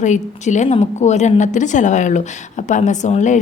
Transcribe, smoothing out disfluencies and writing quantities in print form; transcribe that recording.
റേറ്റിലേ നമുക്ക് ഒരെണ്ണത്തിന് ചിലവായുള്ളൂ. അപ്പോൾ ആമസോണിൽ.